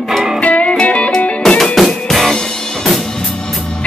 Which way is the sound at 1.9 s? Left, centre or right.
Centre.